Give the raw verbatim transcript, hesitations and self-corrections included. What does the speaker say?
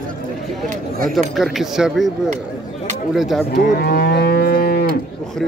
هذا بقر كسابي ولاد عبدون.